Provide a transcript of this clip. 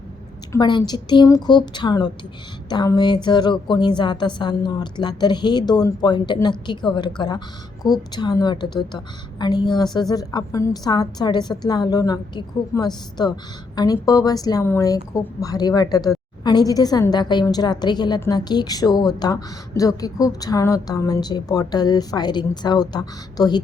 पण यांची थीम खूप छान होती. त्यामुळे जर कोणी जात असाल नॉर्थला तर हे दोन पॉईंट नक्की कवर करा. खूप छान वाटत होतं. आणि असं जर आपण 7-7:30ला आलो ना की खूप मस्त आणि पब असल्यामुळे खूप भारी वाटत होतं. आणि तिथे संध्याकाळी म्हणजे रात्री गेलात ना की एक शो होता जो की खूप छान होता, म्हणजे बॉटल फायरिंगचा होता तोही.